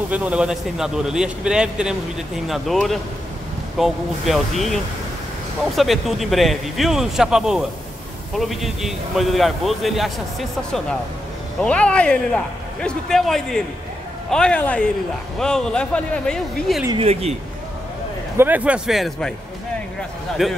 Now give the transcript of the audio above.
Vendo um negócio da exterminadora ali. Acho que em breve teremos vídeo da exterminadora com alguns belzinhos. Vamos saber tudo em breve, viu, Chapa Boa? Falou o vídeo de Moreira Garboso, ele acha sensacional. Vamos lá, lá ele lá. Eu escutei a voz dele. Olha lá ele lá. Vamos lá. Eu falei, mas eu vi ele vir aqui. Como é que foi as férias, pai? Bem, graças a Deus.